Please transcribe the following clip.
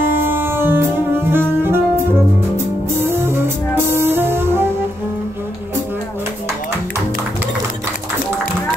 (no speech)